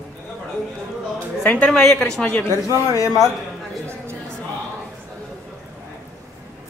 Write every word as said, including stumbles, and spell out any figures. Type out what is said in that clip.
Centre में आइए करिश्मा जी अभी। करिश्मा मैम ये मार्क।